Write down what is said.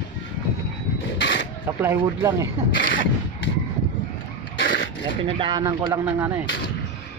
Sa plywood lang eh. Kaya pinadaanan ko lang ng ano eh.